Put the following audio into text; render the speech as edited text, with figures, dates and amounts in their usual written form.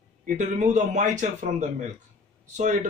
It removes the moisture from the milk. So it